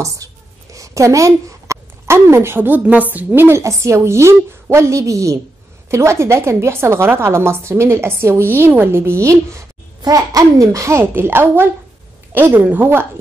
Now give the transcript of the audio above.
مصر. كمان أمن حدود مصر من الأسيويين والليبيين. في الوقت ده كان بيحصل غارات على مصر من الأسيويين والليبيين، فأمنمحات الأول قدر إن هو.